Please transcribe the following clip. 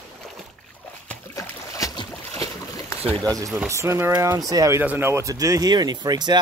So he does his little swim around. See how he doesn't know what to do here and he freaks out.